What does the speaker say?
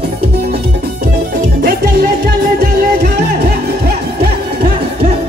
चले चले चले।